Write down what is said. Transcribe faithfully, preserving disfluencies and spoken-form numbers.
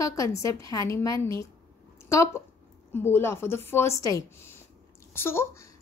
का concept Hahnemann ने कब बोला for the first time? So.